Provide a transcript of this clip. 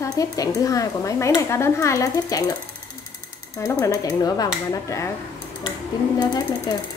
Lá thép chặn thứ hai của máy. Máy này có đến 2 lá thép chặn ạ. Lúc này nó chặn nửa vòng và nó trả tiếng lá thép nó kêu.